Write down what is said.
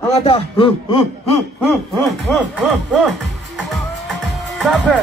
An ka taa. Sanfɛ.